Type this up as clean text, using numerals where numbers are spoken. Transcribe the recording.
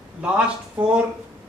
Last four.